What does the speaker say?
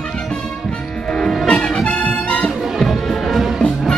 (no speech)